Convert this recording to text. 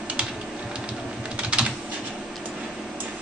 (no speech)